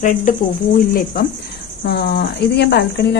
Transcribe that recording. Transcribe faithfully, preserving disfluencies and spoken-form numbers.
Red പൂ, പൂവില്ല ഇപ്പം. ഇത് ഞാൻ ബാൽക്കണിയിൽ.